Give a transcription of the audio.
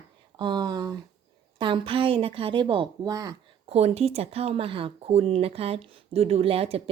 ตามไพ่นะคะได้บอกว่าคนที่จะเข้ามาหาคุณนะคะ ดูแล้วจะเป็น